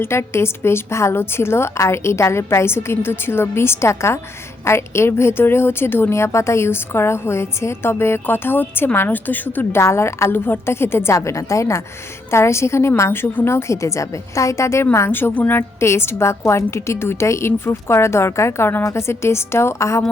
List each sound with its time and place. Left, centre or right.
0.0 s a woman's voice: left
9.7 s a woman's voice: left
10.3 s a woman's voice: left
11.1 s a woman's voice: left
15.4 s a woman's voice: left
15.8 s a woman's voice: left